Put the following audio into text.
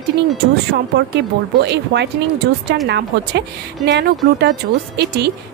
Whitening juice সম্পর্কে বলবো। এই হোয়াইটেনিং জুসটার নাম হচ্ছে ন্যানো গ্লুটা জুস। এটি